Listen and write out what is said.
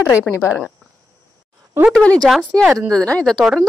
Try பண்ணி பாருங்க. மூட்டு வலி ஜாஸ்தியாக இருந்ததுன்னா இதை தொடர்ந்து